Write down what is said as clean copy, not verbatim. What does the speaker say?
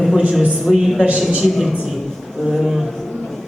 Хочу своїй першій вчительці.